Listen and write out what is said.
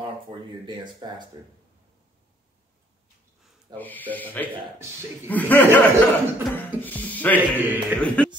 Alarm for you to dance faster. That was the best I got. Shake it. Shake it.